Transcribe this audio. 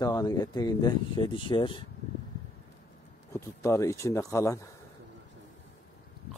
Dağının eteğinde Seydişehir hudutları içinde kalan.